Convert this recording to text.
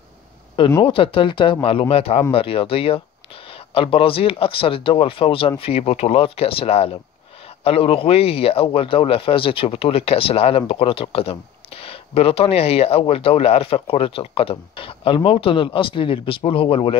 النقطة الثالثة معلومات عامة رياضية. البرازيل أكثر الدول فوزا في بطولات كأس العالم. الأوروغواي هي أول دولة فازت في بطولة كأس العالم بكرة القدم. بريطانيا هي أول دولة عرفت كرة القدم. الموطن الأصلي للبيسبول هو الولايات.